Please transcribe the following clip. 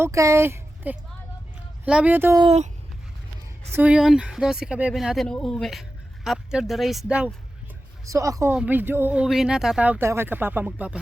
Okay. Love you too. So yun, daw si kabebe natin uuwi. After the race daw. So ako, medyo uuwi na. Tatawag tayo kay Kapapa magpapa.